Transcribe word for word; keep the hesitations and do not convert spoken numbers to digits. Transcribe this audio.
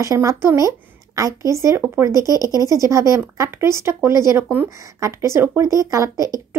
ব্রাশের মাধ্যমে আই ক্রিজের উপর দিকে এঁকে নিচ্ছে। যেভাবে কাট ক্রিজটা করলে যেরকম কাট ক্রিজের উপর দিকে কালারটা একটু।